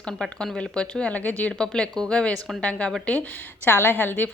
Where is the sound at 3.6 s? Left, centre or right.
Left.